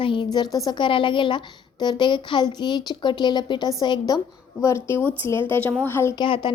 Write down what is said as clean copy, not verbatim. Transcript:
नाही. जर तसं करायला गेला तर ते खालती चिकटलेलं पीठ असं एकदम वरती उचलेल, त्याच्यामुळं हलक्या हाताने.